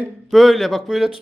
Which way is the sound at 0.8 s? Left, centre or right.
Centre.